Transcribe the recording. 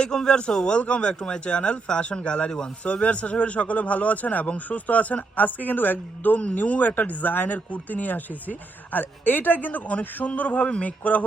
আলাইকুম viewers, welcome back to my channel Fashion Gallery One. So viewers, আশা করি সকলে ভালো আছেন এবং সুস্থ আছেন। আজকে কিন্তু একদম নিউ একটা ডিজাইনের কুর্তি নিয়ে এসেছি, আর এইটা কিন্তু অনেক সুন্দরভাবে মেক করা।